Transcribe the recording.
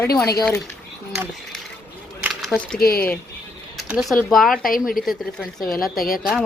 Ready ಒಣಗ್ಯಾವ್ರಿ ನೋಡ್ರಿ. ಫಸ್ಟ್ಗೆ ಅಂದ್ರೆ ಸ್ವಲ್ಪ ಭಾಳ ಟೈಮ್ ಹಿಡಿತೈತೆ ರೀ ಫ್ರೆಂಡ್ಸ್ ಇವೆಲ್ಲ ತೆಗಿಯಕ್ಕೆ.